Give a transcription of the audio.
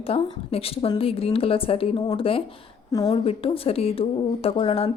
Next ಬಂದು ಈ green colour sari ನೋಡಿದೆ. ನೋಡಿಬಿಟ್ಟು ಸರಿ ಇದು ತಗೊಳ್ಳೋಣ ಅಂತ.